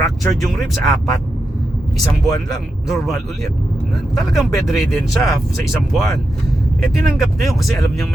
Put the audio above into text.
Fractured yung ribs, apat. Isang buwan lang, normal ulit. Talagang bedridden siya sa isang buwan. Eh tinanggap niya yun kasi alam niyang